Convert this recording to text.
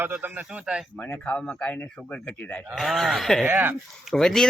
તો તમને શું થાય? મને ખાવામાં કાંઈ નહીં, સુગર ઘટી જાય છે. હા, એમ. વધી.